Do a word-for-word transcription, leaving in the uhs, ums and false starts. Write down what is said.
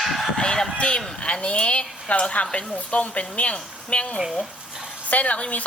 อันนี้น้ำจิ้ม อันนี้เราทำเป็นหมูต้มเป็นเมี่ยงเมี่ยงหมู เส้นเราก็จะมี